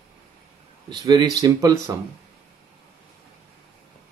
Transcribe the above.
It's very simple sum.